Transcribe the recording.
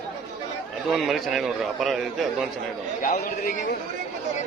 ಅದು ಒಂದು ಮರಿ ಚೆನ್ನಾಗಿದೆ ನೋಡ್ರಿ, ಅಪರ ಐತೆ, ಅದು ಒಂದು ಚೆನ್ನಾಗಿದೆ. ಯಾವ್ದು ನೋಡಿದ್ರಿ ಈಗ ನೀವು?